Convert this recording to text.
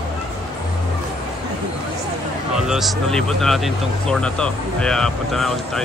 Halos nalibot na natin itong floor na to. Kaya punta na ulit tayo.